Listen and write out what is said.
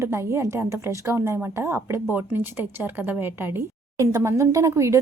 ఉన్నాయి, అంటే అంత ఫ్రెష్గా ఉన్నాయన్నమాట. అప్పుడే బోట్ నుంచి తెచ్చారు కదా వేటాడి. ఇంతమంది ఉంటే నాకు వీడియో.